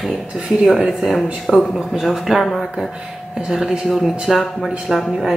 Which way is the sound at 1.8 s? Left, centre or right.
Centre.